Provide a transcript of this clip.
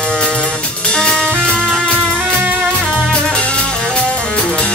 (no speech)